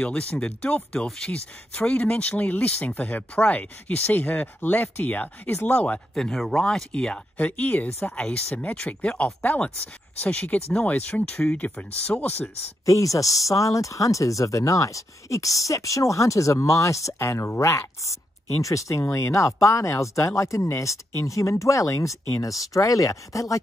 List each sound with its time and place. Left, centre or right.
0.0 s speech: centre
6.1 s speech: centre; by 12.4 s left
12.8 s speech: left